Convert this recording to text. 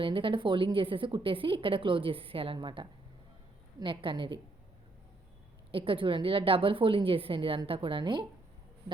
ఎందుకంటే ఫోల్డింగ్ చేసేసి కుట్టేసి ఇక్కడ క్లోజ్ చేసేసేయాలన్నమాట నెక్ అనేది. ఇక్కడ చూడండి, ఇలా డబల్ ఫోల్డింగ్ చేసేయండి ఇదంతా కూడా.